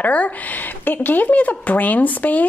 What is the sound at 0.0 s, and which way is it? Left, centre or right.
Speech, left.